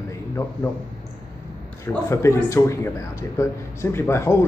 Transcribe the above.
Not through forbidding talking about it, but simply by holding.